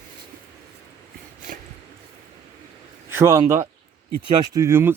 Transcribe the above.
Şu anda ihtiyaç duyduğumuz